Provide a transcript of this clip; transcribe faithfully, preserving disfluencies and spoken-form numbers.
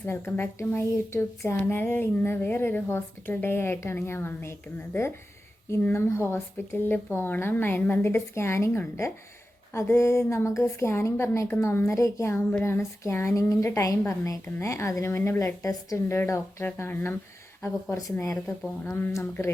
Welcome back to my YouTube channel. ഇന്ന് വേറൊരു hospital day ആയിട്ടാണ് ഞാൻ വന്നേക്കുന്നത്. ഇന്നും ഹോസ്പിറ്റലിൽ പോകണം. നയൻ മന്തിൻ്റെ സ്കാനിങ് ഉണ്ട്. അത് നമുക്ക് സ്കാനിങ് പറഞ്ഞേക്കുന്ന ഒന്നരയൊക്കെ ആകുമ്പോഴാണ് സ്കാനിങ്ങിൻ്റെ ടൈം പറഞ്ഞേക്കുന്നത്. അതിന് മുന്നേ ബ്ലഡ് ടെസ്റ്റ് ഉണ്ട്, ഡോക്ടറെ കാണണം. അപ്പോൾ കുറച്ച് നേരത്തെ പോകണം നമുക്ക്.